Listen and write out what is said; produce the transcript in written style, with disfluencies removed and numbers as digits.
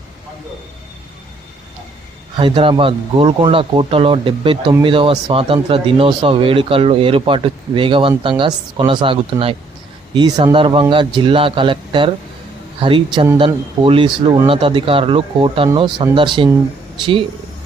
హైదరాబాద్ గోల్కొండ కోటలో 79వ స్వాతంత్ర దినోత్సవ వేడుకల ఏర్పాట్లు వేగవంతంగా కొనసాగుతున్నాయి. ఈ సందర్భంగా జిల్లా కలెక్టర్ హరిచందన్, పోలీసు ఉన్నతాధికారులు కోటను సందర్శించి.